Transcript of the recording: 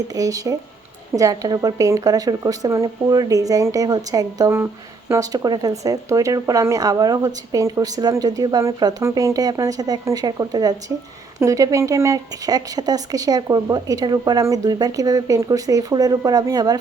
এসে জারটার উপর পেইন্ট করা শুরু করছে, মানে পুরো ডিজাইনটাই হচ্ছে একদম নষ্ট করে ফেলছে। তো এটার উপর আমি আবারও হচ্ছে পেইন্ট করছিলাম, যদিও বা আমি প্রথম পেইন্টটাই আপনাদের সাথে এখন শেয়ার করতে যাচ্ছি। দুইটা পেইন্টই আমি একসাথে আজকে শেয়ার করব। এটার উপর আমি দুইবার কীভাবে পেইন্ট করছি, এই ফুলের উপর আমি আবার